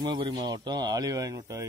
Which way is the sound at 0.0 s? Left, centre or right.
Right.